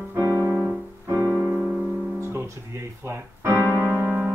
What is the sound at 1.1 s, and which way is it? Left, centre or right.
Piano, right.